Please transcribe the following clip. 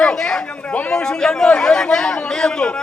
బొమ్మ విషయం తప్ప ఏది కూడా మమ్మల్ని అడగొద్దు.